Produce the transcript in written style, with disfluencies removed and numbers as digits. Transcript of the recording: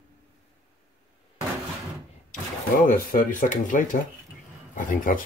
Well, there's 30 seconds later. I think that's